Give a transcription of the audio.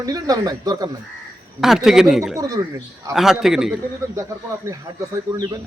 নিলেন না নাই, দরকার নাই। হাট থেকে নিয়ে গেলেন। কোনো জরুরি নেই। হাট থেকে নিয়ে দেখে নেবেন, দেখার পর আপনি হাট যাচাই করে নেবেন।